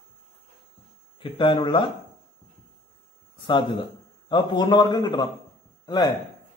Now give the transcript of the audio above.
കിട്ടാനുള്ള സാധ്യത. അപ്പൊ പൂർണ്ണവർഗം കിട്ടണം അല്ലേ?